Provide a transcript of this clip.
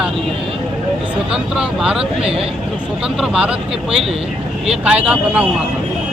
आ रही है कि स्वतंत्र भारत में, जो स्वतंत्र भारत के पहले ये कायदा बना हुआ था।